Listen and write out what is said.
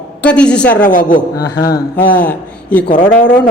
ఒక్క తీసేశారు రా బాబు. ఈ కొరడవరు.